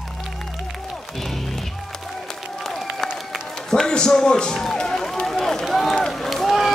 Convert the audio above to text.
Thank you so much.